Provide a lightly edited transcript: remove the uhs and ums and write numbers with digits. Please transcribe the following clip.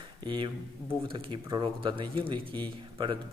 І був такий пророк Даниїл, який перед